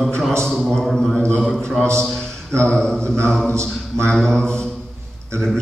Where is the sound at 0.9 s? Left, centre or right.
Centre.